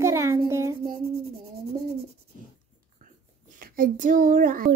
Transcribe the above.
Grande. Azzurro.